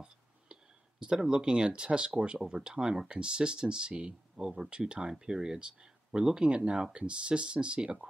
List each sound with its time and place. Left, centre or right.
0.0 s clicking: centre
1.3 s speech: centre